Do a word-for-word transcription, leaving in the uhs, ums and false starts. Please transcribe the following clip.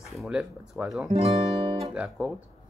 שימו לב, בצורה הזו, זה האקורד.